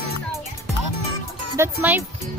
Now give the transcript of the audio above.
That's my